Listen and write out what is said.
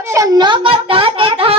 न करता ते 10.